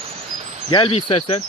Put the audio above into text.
Gel bir istersen.